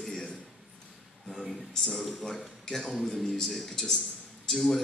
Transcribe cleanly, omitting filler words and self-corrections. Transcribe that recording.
Here. So, like, get on with the music, just do whatever.